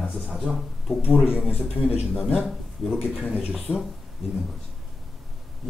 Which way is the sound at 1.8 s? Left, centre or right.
Right.